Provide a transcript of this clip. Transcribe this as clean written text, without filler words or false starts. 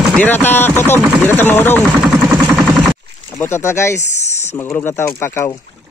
Dira ta kutob, dira ta mahulong. Abot na ta guys, maghulog na ta og pakaw.